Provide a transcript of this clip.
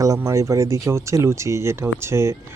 আর এবারে দিকে হচ্ছে লুচি, যেটা হচ্ছে।